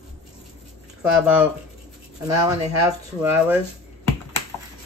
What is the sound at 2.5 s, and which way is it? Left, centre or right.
Speech, centre.